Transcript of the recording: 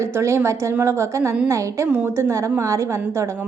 വെളുത്തുള്ളിയും വറ്റൽമുളകൊക്കെ നന്നായിട്ട് മൂത്ത് നിറം മാറി വന്ന് തുടങ്ങും.